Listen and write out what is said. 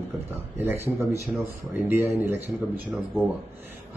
करता. Election Commission of India and Election Commission of Goa.